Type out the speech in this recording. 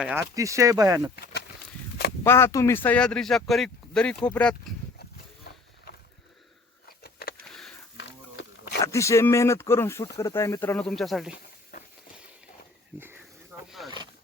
अतिशय भयानक. पहा तुम्ही सह्याद्रीच्या दरी कोपऱ्यात अतिशय मेहनत करून शूट करत आहे मित्रांनो तुमच्यासाठी.